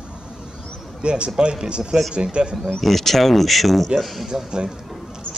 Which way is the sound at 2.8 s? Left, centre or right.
Centre.